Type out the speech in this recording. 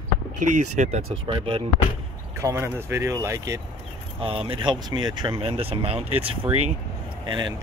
Please hit that subscribe button, comment on this video, like it. It helps me a tremendous amount. It's free, and